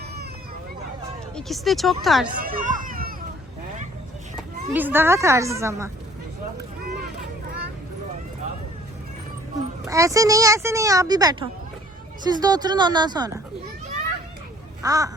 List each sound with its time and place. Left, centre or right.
1.4 s speech: centre
2.4 s a sound: right
4.4 s speech: centre
9.8 s speech: centre
14.8 s a child's voice: centre